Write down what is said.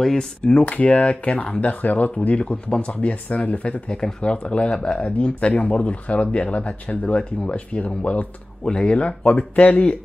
كويس. نوكيا كان عندها خيارات، ودي اللي كنت بنصح بيها السنة اللي فاتت، هي كان خيارات أغلبها بقى قديم تقريبا، برضو الخيارات دي أغلبها اتشال دلوقتي، ما بقاش فيه غير موبايلات قليله، وبالتالي.